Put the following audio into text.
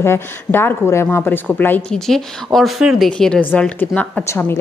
है डार्क हो रहा है वहाँ पर इसको अप्लाई कीजिए और फिर देखिए रिजल्ट कितना अच्छा मिलेगा।